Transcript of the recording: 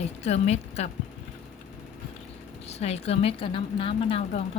เกลือเม็ดกับน้ำมะนาวดองเท่า